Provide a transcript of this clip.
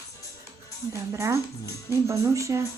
Dobra. I bonusie.